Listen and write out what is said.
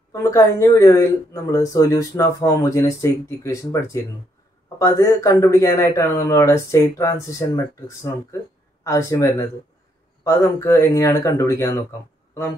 നമ്മൾ കഴിഞ്ഞ വീഡിയോയിൽ നമ്മൾ solution of homogeneous state equation പഠിച്ചിരുന്നു. അപ്പോൾ അത് കണ്ടുപിടിക്കാനായിട്ടാണ് നമ്മളവിടെ state transition matrix നമുക്ക് ആവശ്യം വരുന്നത്. അപ്പോൾ അത് നമുക്ക് എങ്ങനെയാണ് കണ്ടുപിടിക്കാൻ നോക്കാം. അപ്പോൾ നമുക്ക്